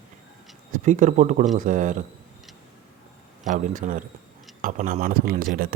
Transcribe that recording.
Speaker போட்டு கொடுங்க sir அப்படின்னு சொன்னார். அப்போ நான் மனசில் நினச்சிக்கிட்டேன்.